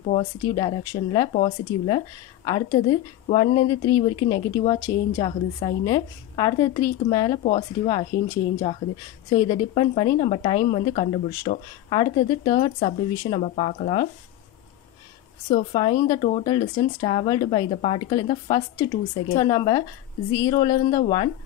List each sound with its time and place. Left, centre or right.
0.0 s a woman's voice: left
9.3 s a woman's voice: centre
15.5 s a woman's voice: centre